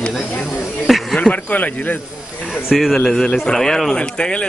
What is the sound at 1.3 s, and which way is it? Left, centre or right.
Speech, left.